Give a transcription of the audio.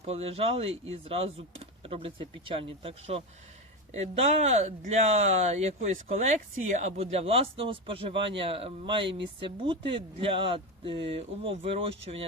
Полежали і зразу робляться печальні. Так що, да, для якоїсь колекції або для власного споживання має місце бути, для умов вирощування.